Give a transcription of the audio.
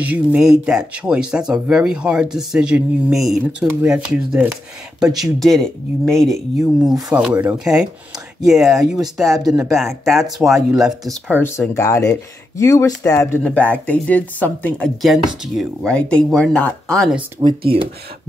You made that choice. That's a very hard decision you made. Intuitively, I choose this. But you did it. You made it. You move forward, okay? Yeah, you were stabbed in the back. That's why you left this person. Got it. You were stabbed in the back. They did something against you, right? They were not honest with you.